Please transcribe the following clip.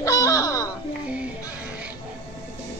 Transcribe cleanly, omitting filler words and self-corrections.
No.